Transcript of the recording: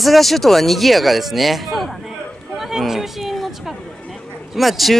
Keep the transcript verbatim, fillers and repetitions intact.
すが首都は賑やかですね。そうだね。この辺中心の近くだよね。まあ中。